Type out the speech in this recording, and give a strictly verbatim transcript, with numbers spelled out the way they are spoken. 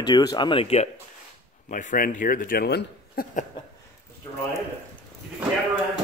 Do is I'm gonna get my friend here, the gentleman, Mister Ryan, be the cameraman.